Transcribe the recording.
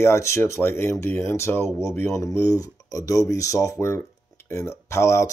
AI chips like AMD and Intel will be on the move. Adobe software and Palo Alto.